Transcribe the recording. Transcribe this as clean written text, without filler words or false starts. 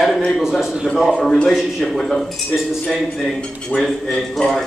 That enables us to develop a relationship with them. It's the same thing with a product.